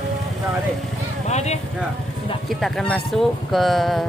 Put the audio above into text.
Kita akan masuk ke.